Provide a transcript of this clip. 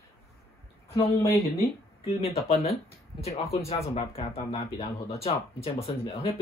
ក្នុងមេរៀននេះគឺមានតែប៉ុណ្ណឹងអញ្ចឹងអរគុណច្រើនសម្រាប់ការតាមដានពីដើមរហូតដល់ចប់។អញ្ចឹងបើសិនជាអ្នកនរគ្នា។